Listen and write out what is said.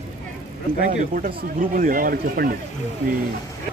ఇంకా reporters group ఉంది కదా, వాళ్ళకి చెప్పండి. మీ.